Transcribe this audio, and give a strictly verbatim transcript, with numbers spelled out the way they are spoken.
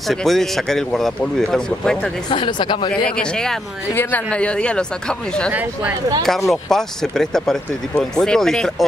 ¿Se puede sí. sacar el guardapolvo y dejar un costado? Por supuesto que sí. Lo sacamos el viernes. Desde que llegamos. El viernes al mediodía lo sacamos y ya. Tal cual. ¿Carlos Paz se presta para este tipo de encuentros? O,